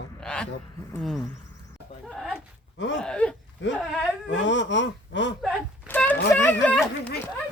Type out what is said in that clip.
อ๋อ อ๋อ อ๋อ อ๋อ ให้ ให้ ให้ ให้